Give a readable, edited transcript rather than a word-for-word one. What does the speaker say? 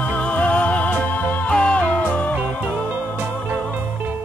Oh.